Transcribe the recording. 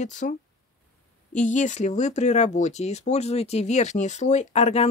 И если вы при работе используете верхний слой